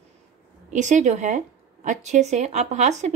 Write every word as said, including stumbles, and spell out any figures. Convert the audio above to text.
इसे जो है अच्छे से आप हाथ से भी।